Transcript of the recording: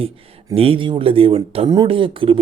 நீதியுள்ள தேவன் தன்னுடைய கிருபை.